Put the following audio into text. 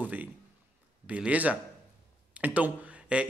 Beleza? Então,